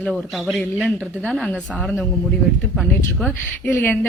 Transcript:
ஒரு தவறு இல்லைன்றது தான் நாங்கள் சார்ந்தவங்க முடிவெடுத்து பண்ணிட்டு இருக்கோம். இதில் எந்த